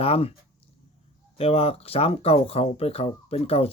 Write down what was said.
3 แต่ว่า 39 เข้าไปเข้าเป็น